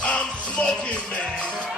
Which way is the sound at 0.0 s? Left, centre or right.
Centre.